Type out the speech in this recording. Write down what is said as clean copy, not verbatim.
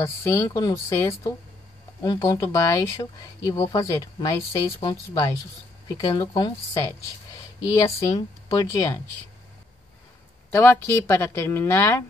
5, no sexto, um ponto baixo, e vou fazer mais 6 pontos baixos, ficando com 7, e assim por diante. Então, aqui para terminar,